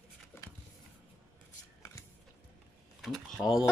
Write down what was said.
Oh, Holo.